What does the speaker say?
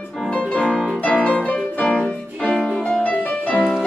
(no speech)